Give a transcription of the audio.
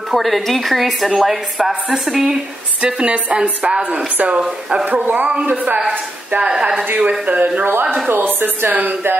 Reported a decrease in leg spasticity, stiffness, and spasm. So a prolonged effect that had to do with the neurological system that